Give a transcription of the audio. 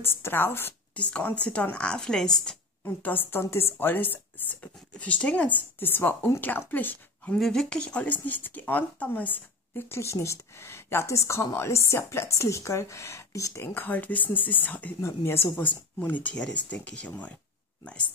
Drauf das Ganze dann auflässt und dass dann das alles, verstehen Sie, das war unglaublich. Haben wir wirklich alles nicht geahnt damals. Wirklich nicht. Ja, das kam alles sehr plötzlich, gell. Ich denk halt, wissen Sie, es ist immer mehr so was Monetäres, denke ich einmal. Meist.